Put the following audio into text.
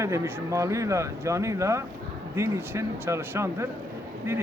Demiş, malıyla, canıyla din için çalışandır. Din.